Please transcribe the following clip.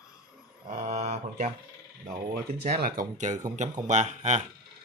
Phần trăm, độ chính xác là cộng trừ 0.03 ha.